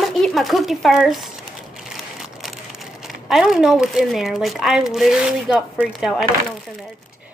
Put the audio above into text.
I'm gonna eat my cookie first. I don't know what's in there. Like, I literally got freaked out. I don't know what's in there.